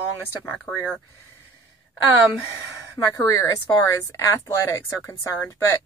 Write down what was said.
Longest of my career. My career as far as athletics are concerned. But